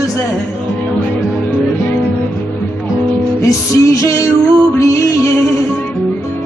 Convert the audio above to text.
Airs. Et si j'ai oublié.